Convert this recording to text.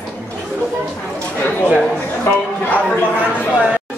Out from behind the flag.